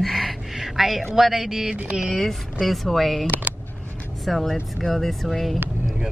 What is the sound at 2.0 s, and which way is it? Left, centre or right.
A woman's voice, centre.